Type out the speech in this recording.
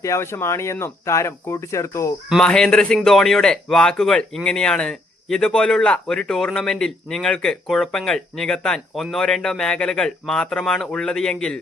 അത്യാവശ്യമാണ് എന്നും താരം കൂട്ടിച്ചേർത്തു. മഹേന്ദ്ര സിംഗ് ധോണിയുടെ വാക്കുകൾ ഇങ്ങനെയാണ്: ഇതുപോലുള്ള ഒരു ടൂർണമെന്റിൽ നിങ്ങൾക്ക് കുഴപ്പങ്ങൾ നികത്താൻ ഒന്നോ രണ്ടോ മേഖലകൾ മാത്രമാണ് ഉള്ളത് എങ്കിൽ.